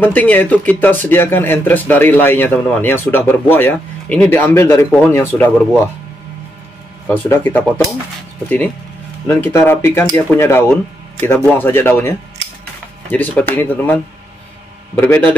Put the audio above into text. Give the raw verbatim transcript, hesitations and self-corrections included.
Penting yaitu kita sediakan entres dari lainya teman-teman yang sudah berbuah ya. Ini diambil dari pohon yang sudah berbuah. Kalau sudah kita potong seperti ini dan kita rapikan dia punya daun, kita buang saja daunnya. Jadi seperti ini teman-teman. Berbeda.